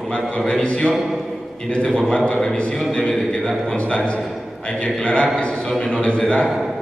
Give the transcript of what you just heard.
Formato de revisión, y en este formato de revisión debe de quedar constancia. Hay que aclarar que si son menores de edad,